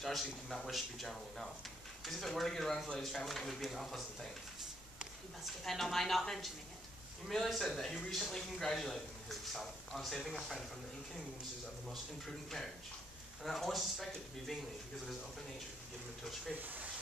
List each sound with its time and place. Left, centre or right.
0.0 s speech: centre
5.6 s speech: centre
13.4 s speech: centre
16.5 s speech: right